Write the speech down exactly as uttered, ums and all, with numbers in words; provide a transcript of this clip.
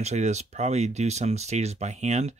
Eventually just probably do some stages by hand.